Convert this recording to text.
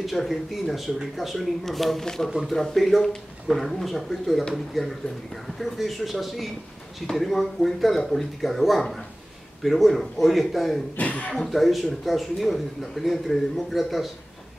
Argentina sobre el caso Nisman va un poco a contrapelo con algunos aspectos de la política norteamericana. Creo que eso es así si tenemos en cuenta la política de Obama. Pero bueno, hoy está en disputa eso en Estados Unidos, la pelea entre demócratas.